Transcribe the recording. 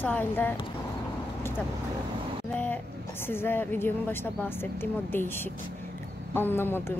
Sahilde kitap okuyorum. Ve size videonun başında bahsettiğim o değişik, anlamadığım